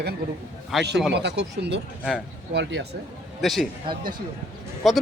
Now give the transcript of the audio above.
দেখেন গরু। হাইট তো ভালো। মাথা খুব সুন্দর। হ্যাঁ। কোয়ালিটি আছে। দেশি? হ্যাঁ, দেশি। কত?